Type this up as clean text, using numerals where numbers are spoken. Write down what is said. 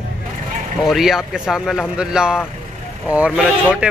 और ये आपके सामने अल्हम्दुलिल्लाह। और मैंने छोटे।